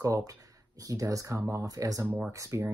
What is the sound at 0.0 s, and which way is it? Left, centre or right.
Speech, right.